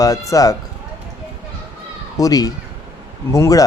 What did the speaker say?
ભાત શાક, પૂરી, ભૂંગળા.